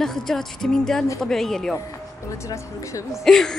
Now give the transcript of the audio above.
ناخذ جرعة فيتامين د مو طبيعية اليوم. والله جرعة حرق شمس.